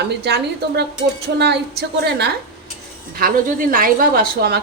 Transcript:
আমি জানি তোমরা করছো না ইচ্ছে করে না, ভালো যদি নাই বা বাসো আমাকে।